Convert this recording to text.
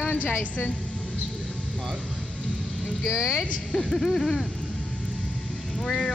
On, Jason? Hot. Good. We're